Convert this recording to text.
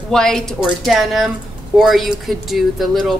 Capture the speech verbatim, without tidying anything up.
White or denim, or you could do the little